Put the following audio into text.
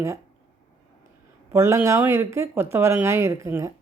புடலங்காவும் இருக்குது, கொத்தவரங்காயும் இருக்குங்க.